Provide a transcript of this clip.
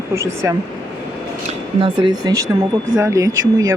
Знаходжуся на залізничному вокзалі. Чому я